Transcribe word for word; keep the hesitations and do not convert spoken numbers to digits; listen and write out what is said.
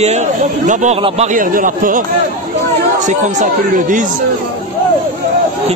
D'abord la barrière de la peur, c'est comme ça qu'ils le disent.